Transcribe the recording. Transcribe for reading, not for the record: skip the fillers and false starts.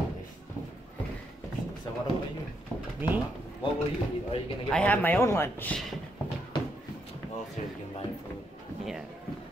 So what about you? Me? What will you eat? Are you gonna get I have my own lunch. Oh, so you're gonna buy your food. Yeah.